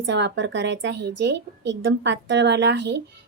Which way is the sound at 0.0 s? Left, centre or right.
Right.